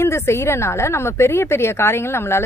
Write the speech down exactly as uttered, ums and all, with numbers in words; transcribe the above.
செய்யறனால நம்ம பெரிய பெரிய காரியங்கள் நம்மளால.